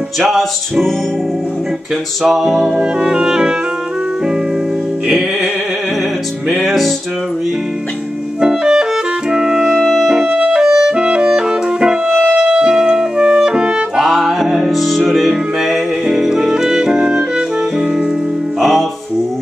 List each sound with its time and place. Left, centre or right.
0.2 s music: centre
2.2 s music: centre
6.6 s music: centre
8.4 s clarinet: centre
9.8 s music: centre
12.1 s music: centre
12.4 s music: centre
18.6 s music: centre